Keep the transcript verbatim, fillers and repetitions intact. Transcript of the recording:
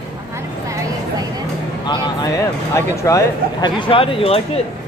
one hundred percent. Are you excited? I, I am. I can try it. Have you tried it? You liked it?